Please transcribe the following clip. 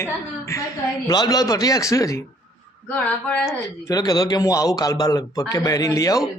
Blouse blouse પટી શું હજી? ઘણા પડ્યા છે હજી. પેલો કહેતો કે હું આવું કાલ બાર લગભગ, કે બેરી લઈ આવું.